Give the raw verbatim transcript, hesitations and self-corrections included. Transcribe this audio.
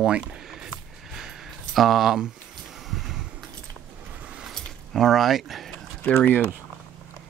Point. Um, all right, there he is.